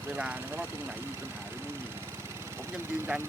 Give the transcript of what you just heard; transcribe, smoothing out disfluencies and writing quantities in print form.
เวลานะครับว่าตรงไหนมีปัญหาหรือไม่มี ผมยังยืนยัน